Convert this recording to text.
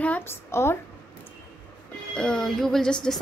Perhaps, or you will just decide.